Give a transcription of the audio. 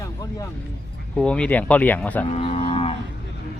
ผู้บ่มีเลี้ยงพ่อเลี้ยงว่าซั่น